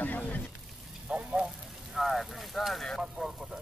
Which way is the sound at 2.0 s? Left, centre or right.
Centre.